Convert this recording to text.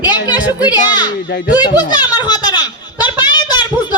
দেখ রে শুকুরিয়া, তুই বুঝলা আমার হতারা, তোর পায়ে তো আর বুঝলো।